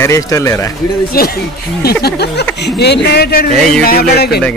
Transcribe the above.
చేసేటోళ్ళేరా? యూట్యూబ్లో పెట్టుకుంటాం.